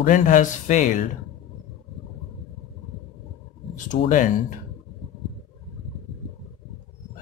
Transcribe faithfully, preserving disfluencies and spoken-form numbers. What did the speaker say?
Student has failed, student.